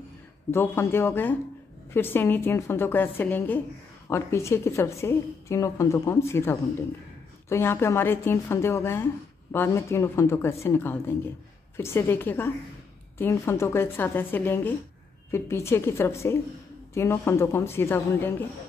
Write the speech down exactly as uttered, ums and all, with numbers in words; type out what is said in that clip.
दो फंदे हो गए। फिर से इन्हीं तीन फंदों को ऐसे लेंगे और पीछे की तरफ से तीनों फंदों को हम सीधा बुन लेंगे। तो यहाँ पे हमारे तीन फंदे हो गए हैं। बाद में तीनों फंदों को ऐसे निकाल देंगे। फिर से देखिएगा, तीन फंदों को एक साथ ऐसे लेंगे, फिर पीछे की तरफ से तीनों फंदों को हम सीधा बुन लेंगे।